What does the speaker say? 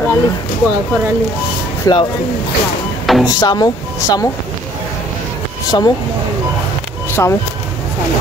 Flower. Samo, samo, samo, samo.